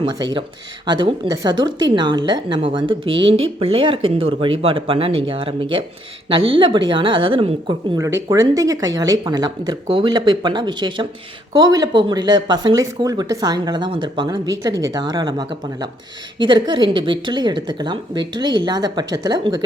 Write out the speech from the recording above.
நம்ம செய்கிறோம். அதுவும் இந்த சதுர்த்தி நாளில் நம்ம வந்து வேண்டி பிள்ளையாருக்கு இந்த ஒரு வழிபாடு பண்ணால் நீங்கள் ஆரம்பிங்க. நல்லபடியான, அதாவது நம்ம உங்களுடைய குழந்தைங்க கையாலே பண்ணலாம். இதற்கு கோவிலில் போய் பண்ணால் விசேஷம். கோவிலில் போக முடியல, பசங்களே ஸ்கூல் விட்டு சாயங்காலம் தான் வந்திருப்பாங்க, வீட்டில் நீங்கள் தாராளமாக பண்ணலாம். இதற்கு 2 வெற்றிலை எடுத்துக்கலாம். வெற்றிலை இல்லாத பட்சத்தில் உங்கள்